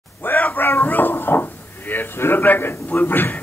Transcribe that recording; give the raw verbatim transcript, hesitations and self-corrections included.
Well, Brother Ruth, Yes, sir. Look like we.